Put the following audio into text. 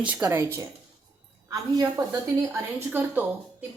करायचे. आम्ही ज्या पद्धतीने अरेंज करतो ती.